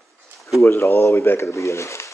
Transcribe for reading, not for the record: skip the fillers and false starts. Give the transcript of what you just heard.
Who was it all the way back at the beginning?